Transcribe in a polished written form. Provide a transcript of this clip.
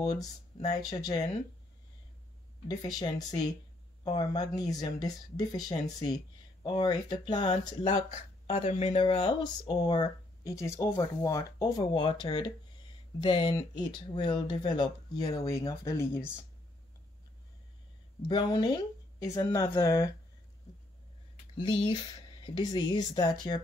Nitrogen deficiency or magnesium deficiency, or if the plant lack other minerals or it is overwatered, then it will develop yellowing of the leaves. Browning is another leaf disease that your